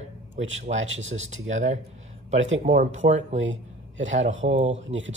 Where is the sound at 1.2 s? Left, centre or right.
Right.